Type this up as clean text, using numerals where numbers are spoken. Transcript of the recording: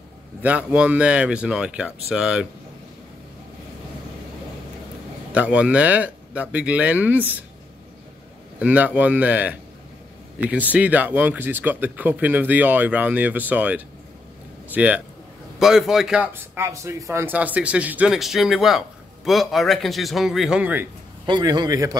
That one there is an eye cap. So that one there, that big lens, and that one there. You can see that one because it's got the cupping of the eye round the other side. So yeah, both eye caps, absolutely fantastic. So she's done extremely well, but I reckon she's hungry, hungry, hungry, hungry hippo.